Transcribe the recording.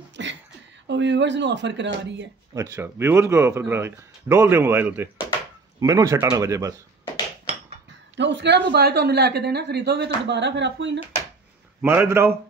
वो व्यूअर्स ਨੂੰ ਆਫਰ करा रही है। अच्छा, व्यूअर्स को ऑफर करा रही। ਡੋਲ੍ਹ ਦੇ ਮੋਬਾਈਲ ਉੱਤੇ, ਮੈਨੂੰ ਛੱਟਾ ਨਾ ਵੱਜੇ ਬਸ। तो ਉਸ ਕਿਹੜਾ ਮੋਬਾਈਲ ਤੁਹਾਨੂੰ ਲੈ ਕੇ ਦੇਣਾ? ਖਰੀਦੋਗੇ ਤਾਂ ਦੁਬਾਰਾ ਫਿਰ ਆਪੋ ਹੀ ਨਾ। मारा, इधर आओ।